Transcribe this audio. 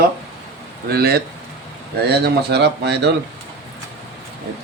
Lilit. Kaya yan yung masarap, mga idol.